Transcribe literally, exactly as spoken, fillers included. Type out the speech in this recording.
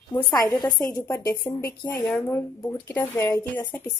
মোৰ ছাইডত আছে এইজোপা ডেফেনবেকিয়া। ইয়াৰ মোৰ বহুতকেইটা ভেৰাইটিজ আছে। পিছত।